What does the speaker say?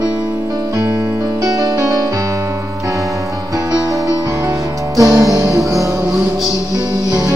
太陽が起き。